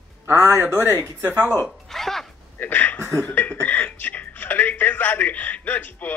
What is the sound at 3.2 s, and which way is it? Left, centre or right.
Speech, left.